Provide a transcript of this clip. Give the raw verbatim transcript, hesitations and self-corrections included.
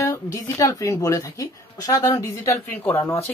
Digital print বলে থাকি, অসাধারণ ডিজিটাল প্রিন্ট করানো আছে।